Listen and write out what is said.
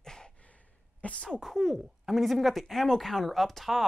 It's so cool. I mean, he's even got the ammo counter up top.